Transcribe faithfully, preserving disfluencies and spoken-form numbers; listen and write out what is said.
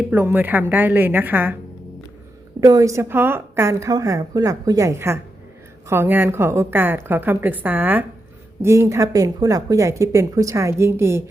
บลงมือทำได้เลยนะคะ โดยเฉพาะการเข้าหาผู้หลักผู้ใหญ่ค่ะ ของานขอโอกาสขอคำปรึกษา ยิ่งถ้าเป็นผู้หลักผู้ใหญ่ที่เป็นผู้ชายยิ่งดี